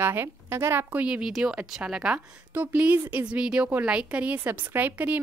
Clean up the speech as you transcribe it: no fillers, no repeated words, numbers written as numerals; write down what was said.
है। अगर आपको ये वीडियो अच्छा लगा तो प्लीज़ इस वीडियो को लाइक करिए, सब्सक्राइब करिए।